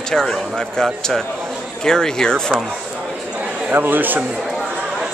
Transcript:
Ontario, and I've got Gary here from Evolution.